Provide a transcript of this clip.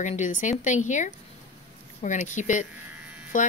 We're going to do the same thing here. We're going to keep it flat.